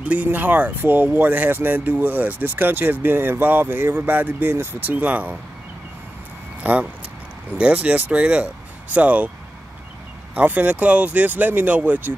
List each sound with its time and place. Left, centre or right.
0.1 s speech: right
6.6 s speech: right
10.3 s speech: right